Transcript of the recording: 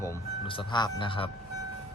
ผมดูสภาพนะครับ